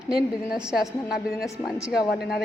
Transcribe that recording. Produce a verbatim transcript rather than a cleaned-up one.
నేను బిజినెస్ చేస్తున్నాను, నా బిజినెస్ మంచిగా అవ్వాలి, నా.